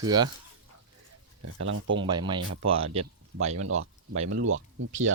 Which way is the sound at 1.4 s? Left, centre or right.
Right.